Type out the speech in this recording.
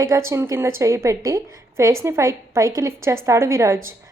చిన్ కింద చేయి పెట్టి ఫేస్ని పైకి లిఫ్ట్ చేస్తాడు విరాజ్.